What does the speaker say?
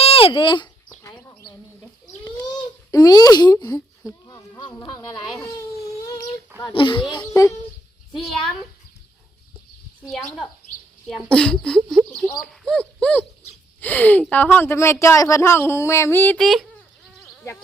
ติ ใช้ห้องแม่มีเด้ มี ห้องอะไร บ่ดี เสียม เสียมดอกเสียม อบ เขาห้องแต่แม่จอยเพิ่นห้องแม่มีติ อยาก